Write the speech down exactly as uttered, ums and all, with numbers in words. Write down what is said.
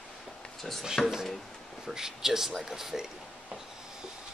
Just like a fade. For just like a fade.